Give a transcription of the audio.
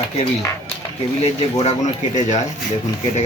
কেবিলের যে গোড়াগুলো কেটে যায়, দেখুন কেটে।